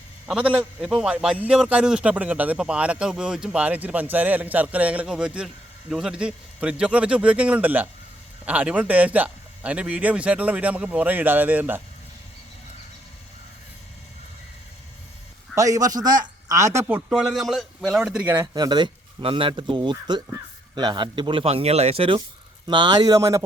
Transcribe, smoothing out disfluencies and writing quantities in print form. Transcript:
മാത്രമല്ല ഇപ്പോൾ വലിയവർക്കാരും ഇത് ഇഷ്ടപ്പെടും കേട്ടോ. അതിപ്പോൾ പാലൊക്കെ ഉപയോഗിച്ചും പാൽ ഇച്ചിരി പഞ്ചസാര അല്ലെങ്കിൽ ശർക്കര ഏതെങ്കിലുമൊക്കെ ഉപയോഗിച്ച് ജ്യൂസ് അടിച്ച് ഫ്രിഡ്ജൊക്കെ വെച്ച് ഉപയോഗിക്കുന്നുണ്ടല്ലോ, അടിപൊളി ടേസ്റ്റാണ്. അതിന്റെ വീഡിയോ വിശദമായിട്ടുള്ള വീഡിയോ നമുക്ക് പുറകെ ഇടാം. അതായത് കണ്ടാ. അപ്പോൾ ഈ വർഷത്തെ ആദ്യത്തെ പൊട്ടുവളരി നമ്മൾ വിളവെടുത്തിരിക്കണേ. കണ്ടത് നന്നായിട്ട് തൂത്ത് അല്ല, അടിപൊളി ഭംഗിയുള്ള ഏകദേശം ഒരു 4 കിലോ തന്നെ.